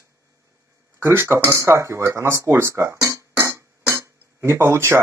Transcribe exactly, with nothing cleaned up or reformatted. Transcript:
Крышка проскакивает, она скользкая. Не получается.